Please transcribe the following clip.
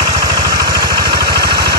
(no speech)